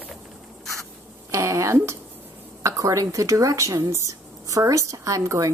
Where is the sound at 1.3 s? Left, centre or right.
Right.